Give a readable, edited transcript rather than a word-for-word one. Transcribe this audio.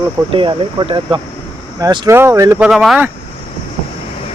కొట్టేయాలి, కొట్టేద్దాం. Master వెళ్ళిపోదామా?